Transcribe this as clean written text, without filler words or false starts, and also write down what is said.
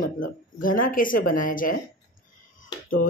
मतलब घना कैसे बनाया जाए। तो।